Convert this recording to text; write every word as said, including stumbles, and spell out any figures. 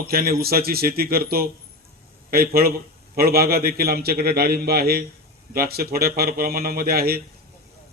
प्रामुख्याने ऊसाची शेती करतो. काही फळ फळबागा देखील आमच्याकडे डाळिंब आहे, द्राक्ष थोड्याफार प्रमाणामध्ये आहे.